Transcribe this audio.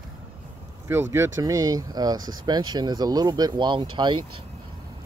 Feels good to me. Suspension is a little bit wound tight.